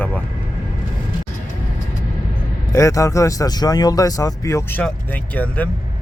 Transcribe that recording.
Araba. Evet arkadaşlar, şu an yoldayız. Hafif bir yokuşa denk geldim.